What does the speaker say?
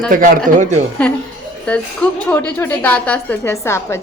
काढतो हो तो. तर खूप छोटे छोटे दात असतात ह्या सापाचे.